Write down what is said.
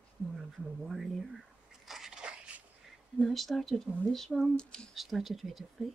More of a warrior. And I started on this one, started with the face.